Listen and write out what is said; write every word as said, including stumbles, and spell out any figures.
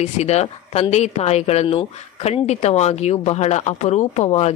ತಂದೆ ತಾಯಿಗಳನ್ನು ಖಂಡಿತವಾಗಿಯೂ ಬಹಳ ಅಪರೂಪವಾಗಿ.